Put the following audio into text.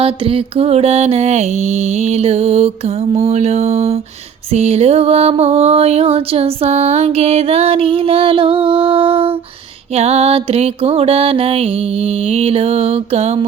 యాత్రికుడనై లోకములో సిలువ మోయుచు సాగెదనిలలో, యాత్రికుడనై లోకము.